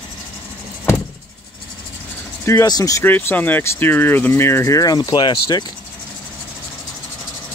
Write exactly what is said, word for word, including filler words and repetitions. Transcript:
Do got some scrapes on the exterior of the mirror here on the plastic.